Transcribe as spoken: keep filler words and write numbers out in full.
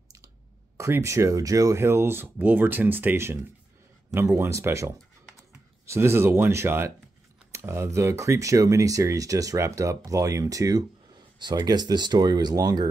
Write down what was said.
Creepshow, Joe Hill's Wolverton Station, number one special. So this is a one-shot. Uh, the Creepshow miniseries just wrapped up, volume two. So I guess this story was longer.